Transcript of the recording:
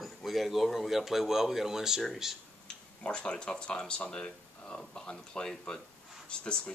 We got to go over and we got to play well. We got to win a series. Marshall had a tough time Sunday behind the plate, but statistically